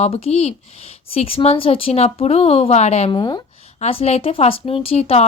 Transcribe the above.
బాబుకి 6 మంత్స్ వచ్చినప్పుడు వాడాము. అసలైతే ఫస్ట్ నుంచి.